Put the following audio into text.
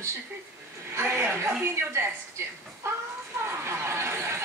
Pacific? I left a copy in your desk, Jim. Ah.